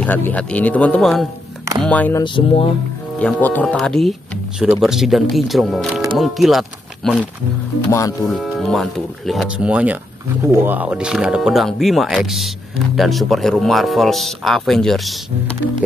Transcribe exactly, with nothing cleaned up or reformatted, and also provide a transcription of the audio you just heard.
Lihat-lihat ini teman-teman, mainan semua yang kotor tadi sudah bersih dan kinclong teman-teman, mengkilat, men mantul mantul. Lihat semuanya. Wow, di sini ada pedang Bima X dan superhero Marvel's Avengers.